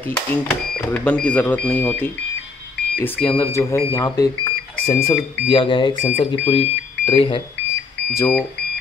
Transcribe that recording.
की ink ribbon की ज़रूरत नहीं होती। इसके अंदर जो है यहाँ पे एक सेंसर दिया गया है, एक सेंसर की पूरी ट्रे है जो।